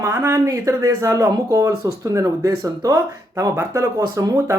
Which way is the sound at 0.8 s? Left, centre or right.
Right.